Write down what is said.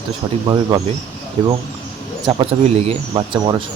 সঠিকভাবে পাবে এবং চাপাচাপি লেগে বাচ্চা মরার।